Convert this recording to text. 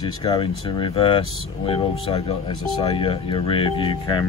Just go into reverse. We've also got, as I say, your rear view camera.